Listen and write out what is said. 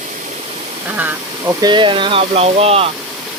นะฮะโอเคนะครับ เราก็